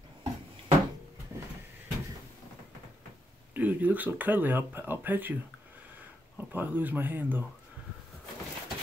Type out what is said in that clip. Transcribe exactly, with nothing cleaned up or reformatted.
Dude, you look so cuddly. I'll, I'll pet you. I'll probably lose my hand, though.